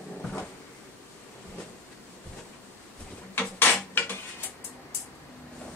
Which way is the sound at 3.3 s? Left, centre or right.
Left.